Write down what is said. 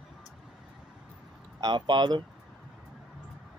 Our Father.